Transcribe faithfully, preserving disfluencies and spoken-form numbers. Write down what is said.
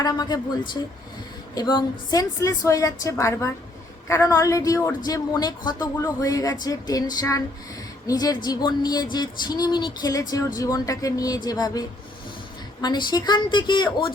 আমাকে বলছে এবং সেন্সলেস হয়ে যাচ্ছে বারবার, কারণ অলরেডি ওর যে মনে ক্ষতগুলো হয়ে গেছে, টেনশান, নিজের জীবন নিয়ে যে ছিনিমিনি খেলেছে ওর জীবনটাকে নিয়ে যেভাবে, মানে সেখান থেকে ও।